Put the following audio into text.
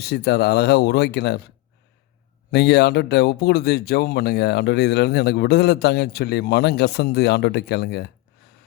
சிருஷ்டித்தார், அழகாக உருவாக்கினார். நீங்கள் ஆண்டவர்கிட்ட ஒப்பு கொடுத்து ஜெபம் பண்ணுங்கள். ஆண்டவரே, இதிலேருந்து எனக்கு விடுதலை தாங்கன்னு சொல்லி மனம் கசந்து ஆண்டவர்கிட்ட கேளுங்க.